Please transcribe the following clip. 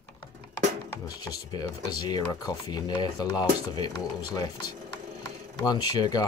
That's just a bit of Azera coffee in there, the last of it, what was left. One sugar.